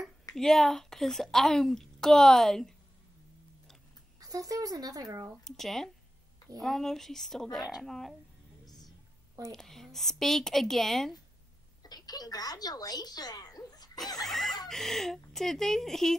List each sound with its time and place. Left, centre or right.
0.4 s a woman's voice: centre
4.2 s speech: right
5.4 s a woman's voice: centre
9.5 s a woman's voice: centre
11.8 s speech: left
14.2 s a woman's voice: centre